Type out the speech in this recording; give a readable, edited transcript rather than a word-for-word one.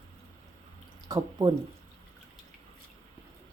ข้าวปุ้น